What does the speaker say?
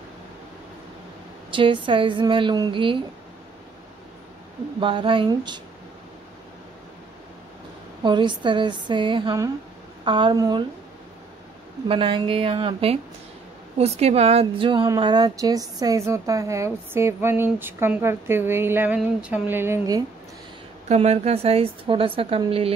Chest size मैं लूँगी 12 inch और इस तरह से हम आर्म होल बनाएंगे यहाँ पे। उसके बाद जो हमारा चेस्ट साइज़ होता है उससे 1 इंच कम करते हुए 11 इंच हम ले लेंगे। कमर का साइज़ थोड़ा सा कम ले लेंगे।